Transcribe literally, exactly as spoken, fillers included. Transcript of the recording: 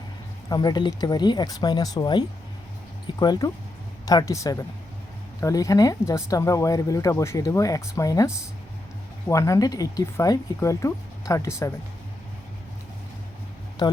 আমরা এটা লিখতে পারি X minus Y equal to thirty seven তাহলে এখানে জাস্ট আমরা ওয়াইয়ের ভ্যালুটা বসিয়ে দেবো X minus one hundred eighty five equal to thirty seven।